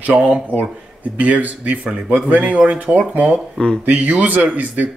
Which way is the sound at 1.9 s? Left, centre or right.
Right.